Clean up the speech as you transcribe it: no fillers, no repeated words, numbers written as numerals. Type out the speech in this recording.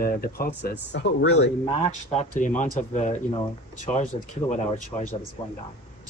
the pulses. Oh, really? And they match that to the amount of charge, that kilowatt hour charge that is going down.